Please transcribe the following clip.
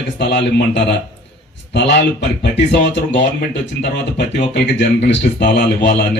స్థలాలు ఇమ్మంటారా? స్థలాలు మరి ప్రతి సంవత్సరం గవర్నమెంట్ వచ్చిన తర్వాత ప్రతి ఒక్కరికి జర్నలిస్ట్ స్థలాలు ఇవ్వాలా?